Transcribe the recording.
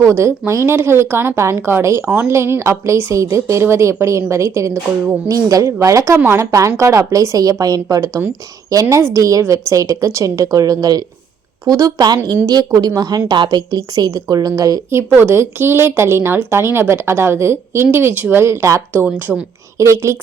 இப்போது மைனர்களுக்கான பான் கார்டை ஆன்லைனில் அப்ளை செய்து பெறுவது எப்படி என்பதை தெரிந்து கொள்வோம். நீங்கள் வழக்கமான PAN card apply செய்ய பயன்படுத்தும் NSDL வெப்சைட்டுக்கு சென்று கொள்ளுங்கள். புது பான் இந்திய குடிமகன் டேப்பை கிளிக் செய்து கொள்ளுங்கள். இப்போது கீழே தள்ளினால் தனிநபர், அதாவது இண்டிவிஜுவல் டேப் தோன்றும். இதை கிளிக்.